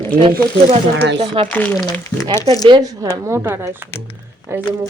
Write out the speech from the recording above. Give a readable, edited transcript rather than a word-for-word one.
হচ্ছে বাজার করতে হাঁপিয়ে গেলাম। একটা 150, হ্যাঁ মোট 250। আর এই যে।